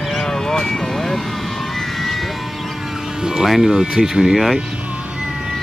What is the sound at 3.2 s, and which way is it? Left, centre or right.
Music, centre.